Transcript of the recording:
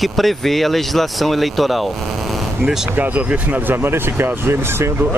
Que prevê a legislação eleitoral. Nesse caso, eu havia finalizado, mas nesse caso, ele sendo